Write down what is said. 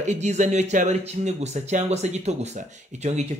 Ibyiza niyo cyaba ari kimwe gusa cyangwa se gito gusa, icyo ngicyo.